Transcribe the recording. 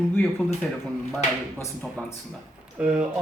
Vurgu yapıldı telefonun bayağı bir basın toplantısında.